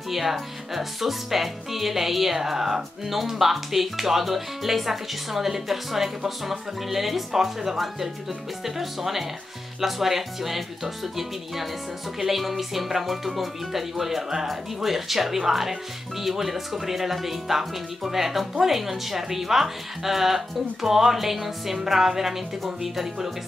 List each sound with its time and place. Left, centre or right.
0.1 s a woman's voice: centre